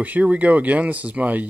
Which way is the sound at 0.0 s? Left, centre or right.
Right.